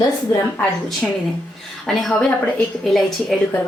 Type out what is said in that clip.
10 ગ્રામ આદુ છીણીને. અને હવે આપણે એક એલાયચી એડ કરવા.